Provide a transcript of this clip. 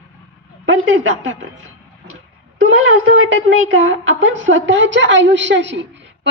पण ते जातातच. तुम्हाला असं वाटत नाही का, आपण स्वतःच्या आयुष्याशी?